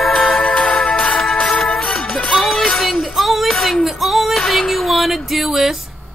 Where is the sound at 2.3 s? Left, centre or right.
Centre.